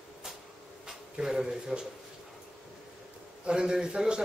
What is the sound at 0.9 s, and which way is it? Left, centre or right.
Speech, centre.